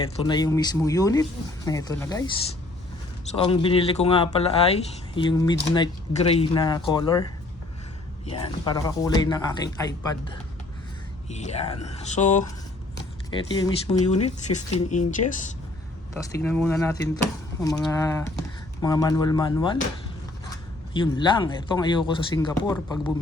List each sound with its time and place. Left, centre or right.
0.2 s speech: centre
11.3 s speech: centre
16.1 s speech: centre
20.9 s speech: centre